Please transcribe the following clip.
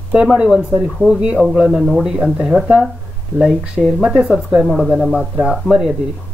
ದಯಮಾಡಿ ಒಂದ್ಸರಿ ಹೋಗಿ ಅವುಗಳನ್ನು ನೋಡಿ ಅಂತ ಹೇಳ್ತಾ, ಲೈಕ್, ಶೇರ್ ಮತ್ತು ಸಬ್ಸ್ಕ್ರೈಬ್ ಮಾಡೋದನ್ನು ಮಾತ್ರ ಮರೆಯದಿರಿ.